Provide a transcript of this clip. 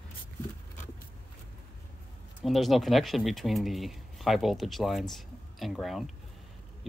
When there's no connection between the high voltage lines and ground, you